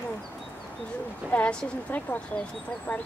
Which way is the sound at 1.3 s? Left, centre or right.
Left.